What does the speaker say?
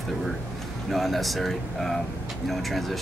That were unnecessary, in transition.